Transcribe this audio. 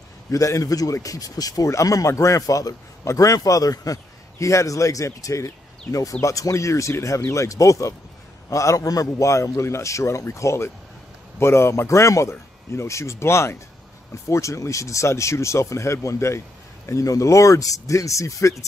You're that individual that keeps pushing forward. I remember my grandfather. My grandfather, he had his legs amputated. You know, for about 20 years, he didn't have any legs, both of them. I don't remember why. I'm really not sure. I don't recall it. But my grandmother, you know, she was blind. Unfortunately, she decided to shoot herself in the head one day. And, you know, the Lord didn't see fit to